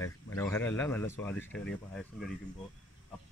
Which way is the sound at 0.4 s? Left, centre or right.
Centre.